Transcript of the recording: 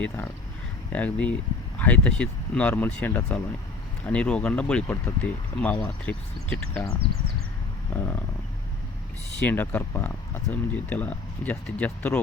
झाड हे अगदी आहे तशीच नॉर्मल शेंडा चालू आहे आणि रोगांना बळी पडतात ते. मावा, थ्रिप्स, चिटका, शेंडा करपा असं म्हणजे त्याला जास्तीत जास्त रोग.